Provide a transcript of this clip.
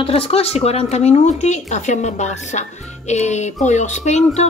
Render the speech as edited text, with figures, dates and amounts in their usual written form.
Sono trascorsi 40 minuti a fiamma bassa e poi ho spento.